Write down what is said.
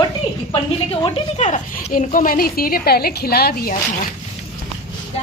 OT पन्नी लेके OT दिखा रहा, इनको मैंने इसीलिए पहले खिला दिया था।